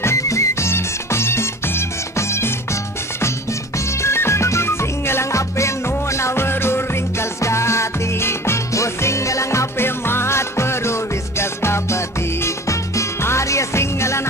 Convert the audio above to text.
සිංහලන් අපේ නෝනවරු රින්කල්ස් ගාති. ඔ සිංහලන් අපේ මහත්වරු විස්කස් කපති. ආර්ය සිංහල.